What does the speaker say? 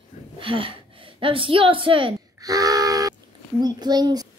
Now it's your turn. Weaklings.